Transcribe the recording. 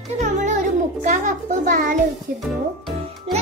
നമ്മൾ ഒരു 3/4 കപ്പ് പാൽ ഒഴിച്ചിരുന്നു.